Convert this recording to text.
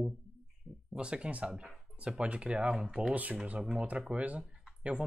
Você quem sabe. Você pode criar um Postgres, alguma outra coisa. Eu vou